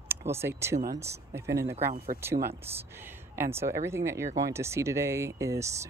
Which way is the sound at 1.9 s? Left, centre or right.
Right.